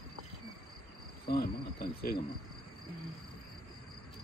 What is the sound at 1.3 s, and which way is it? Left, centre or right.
Cricket, left.